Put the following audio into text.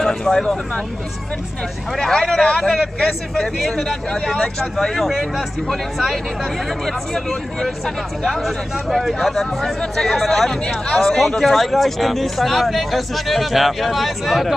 Weiter. Ich bin's nicht. Aber der ein oder andere Pressevertreter dann bitte auch da drüben, dass die Polizei nicht da drüben absolut böse macht. Ja, dann Es wird jemand an. Es kommt ja gleich demnächst einer, ein Pressesprecher. Ja.